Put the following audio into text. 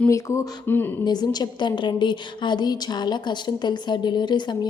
మీకు నిజం చెప్తాను రండి. అది చాలా కష్టం తెలుసా డెలివరీ సమయం.